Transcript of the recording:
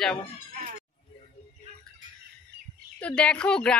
যাব। তো দেখো।